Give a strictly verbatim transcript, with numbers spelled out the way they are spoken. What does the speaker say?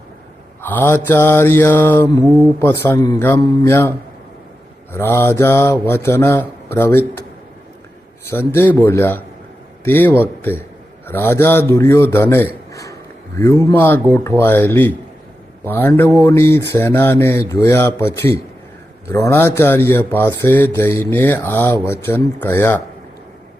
આચાર્યમુપસંગમ્ય રાજા વચનમબ્રવીત. સંજય બોલ્યા, તે વખતે રાજા દુર્યોધને વ્યૂહમાં ગોઠવાયેલી પાંડવોની સેનાને જોયા પછી દ્રોણાચાર્ય પાસે જઈને આ વચન કહ્યા.